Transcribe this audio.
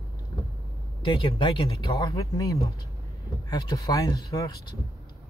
Take it back in the car with me, but I have to find it first.